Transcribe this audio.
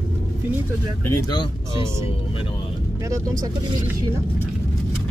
Finito già. Finito? Sì, oh, sì. Meno male. Mi ha dato un sacco di medicina.